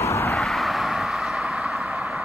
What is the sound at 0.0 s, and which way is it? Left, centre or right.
Vehicle, left.